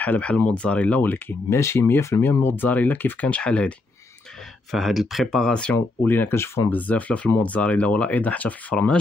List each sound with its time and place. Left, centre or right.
0.0 s speech: centre